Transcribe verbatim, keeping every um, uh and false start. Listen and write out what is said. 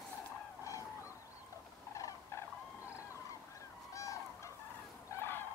(no speech)